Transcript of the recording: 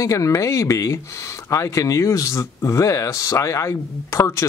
Thinking maybe I can use this. I purchased